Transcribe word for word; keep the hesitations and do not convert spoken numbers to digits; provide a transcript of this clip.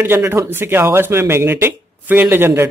Generate होने से क्या होगा, इसमें magnetic field generate.